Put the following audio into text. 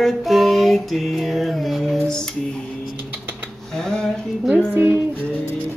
Birthday, dear Lucy. Happy Lucy. Birthday.